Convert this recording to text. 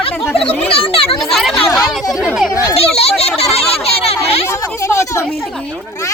తీసుకోవచ్చు మీ ఇంటికి.